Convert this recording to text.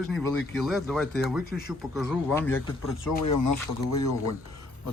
Великий LED. Давайте я виключу, покажу вам, як відпрацьовує у нас ходовий огонь.